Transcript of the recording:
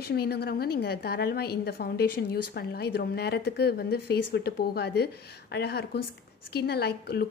வேணுங்கிறவங்க நீங்கள் தாராளமாக இந்த ஃபவுண்டேஷன் யூஸ் பண்ணலாம். இது ரொம்ப நேரத்துக்கு வந்து ஃபேஸ் விட்டு போகாது, அழகாக இருக்கும், ஸ்கின்னை லைக் லுக்.